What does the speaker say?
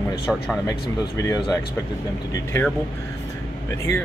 I'm going to start trying to make some of those videos. I expected them to do terrible. But here